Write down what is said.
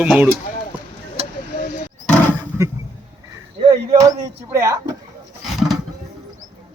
3. ఇదే చిప్పుడే.